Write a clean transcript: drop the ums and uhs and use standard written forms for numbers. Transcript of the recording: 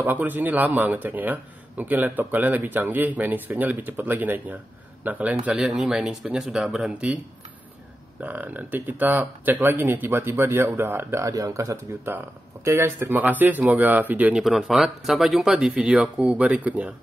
Aku di sini lama ngeceknya ya. Mungkin laptop kalian lebih canggih, mining speednya lebih cepat lagi naiknya. Nah, kalian bisa lihat ini mining speednya sudah berhenti. Nah, nanti kita cek lagi nih, tiba-tiba dia udah ada di angka 1 juta. Oke guys, terima kasih. Semoga video ini bermanfaat. Sampai jumpa di video aku berikutnya.